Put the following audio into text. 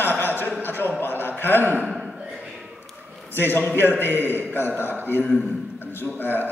Ah cun a tlawmpal ah khan zeizong vialte kaltak in an.